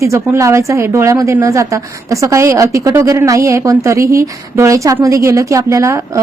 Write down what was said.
जपून लावायचं आहे, डोळ्यामध्ये न जाता. तसं काही तिखट वगैरे नाही आहे, पण तरीही डोळ्याच्या आतमध्ये गेलं की आपल्याला.